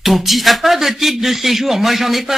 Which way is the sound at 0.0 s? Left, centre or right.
Centre.